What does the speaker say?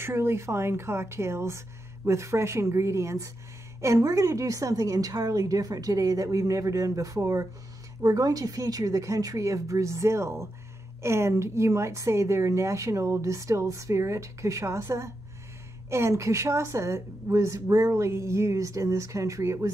Truly fine cocktails with fresh ingredients. And we're going to do something entirely different today that we've never done before. We're going to feature the country of Brazil, and you might say their national distilled spirit, cachaça. And cachaça was rarely used in this country. It was